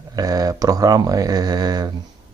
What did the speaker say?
Програми.